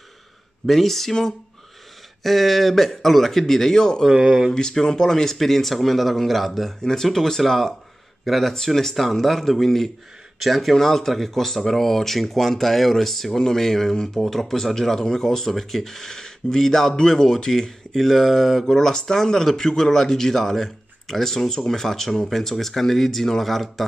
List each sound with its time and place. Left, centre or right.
0.7 s speech: centre
2.2 s speech: centre; by 4.0 s left
5.0 s speech: centre
6.8 s speech: centre
10.7 s speech: centre
17.9 s speech: centre
18.8 s speech: centre